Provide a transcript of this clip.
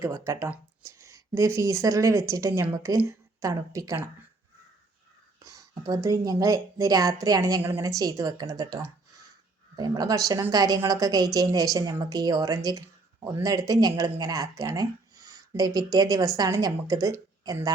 വെക്കട്ടോ. ഇത് ഫ്രീസറിൽ വെച്ചിട്ട് നമുക്ക് തണുപ്പിക്കണം. അപ്പോൾ ഇത് രാത്രിയാണ് ഞങ്ങളിങ്ങനെ ചെയ്ത് വെക്കണത് കേട്ടോ. അപ്പോൾ നമ്മളെ ഭക്ഷണം കാര്യങ്ങളൊക്കെ കഴിച്ചതിന് ശേഷം നമുക്ക് ഈ ഓറഞ്ച് ഒന്നെടുത്ത് ഞങ്ങളിങ്ങനെ ആക്കുകയാണ്. പിറ്റേ ദിവസമാണ് നമുക്കിത് എന്താണ്.